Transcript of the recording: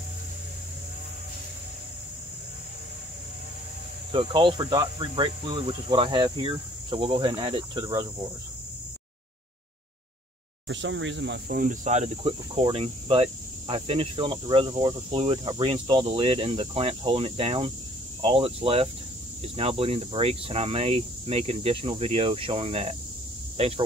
So it calls for DOT 3 brake fluid, which is what I have here. So we'll go ahead and add it to the reservoirs. For some reason, my phone decided to quit recording, but I finished filling up the reservoirs with fluid. I reinstalled the lid and the clamps holding it down. All that's left is now bleeding the brakes, and I may make an additional video showing that. Thanks for